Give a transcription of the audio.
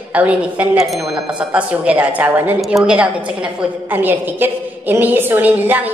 Ad wen-nini tanemmirt-nwen aṭas aṭas i wigad i ɣ-yettɛawanen, i wigad i ɣ-d-ittaken afud am yal tikkelt, imi yis-wen i nella,